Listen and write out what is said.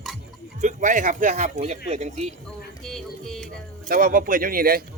ฝึกไว้ครับ เพื่อหาผมอยากเปิดจังซี่ โอเค โอเคเลย แต่ว่าบ่เปิดอยู่นี่เลย